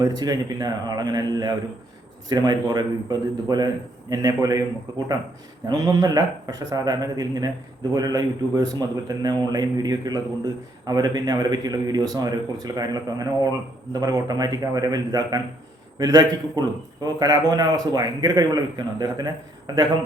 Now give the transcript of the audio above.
മരിച്ചു കഴിഞ്ഞ് പിന്നെ ആളങ്ങനെ എല്ലാവരും സ്ഥിരമായി കുറേ ഇപ്പോൾ ഇതുപോലെ എന്നെ പോലെയും ഒക്കെ കൂട്ടാം. ഞാനൊന്നൊന്നല്ല, പക്ഷേ സാധാരണഗതിയിൽ ഇങ്ങനെ ഇതുപോലെയുള്ള യൂട്യൂബേഴ്സും അതുപോലെ തന്നെ ഓൺലൈൻ വീഡിയോ ഒക്കെ ഉള്ളത് കൊണ്ട് അവരെ പിന്നെ അവരെ പറ്റിയുള്ള വീഡിയോസും അവരെ കുറിച്ചുള്ള കാര്യങ്ങളൊക്കെ അങ്ങനെ എന്താ പറയുക, ഓട്ടോമാറ്റിക് അവരെ വലുതാക്കിക്കൊള്ളും. ഇപ്പോൾ കലാഭവൻ നവാസ് ഭയങ്കര കഴിവുള്ള വ്യക്തിയാണ്. അദ്ദേഹം.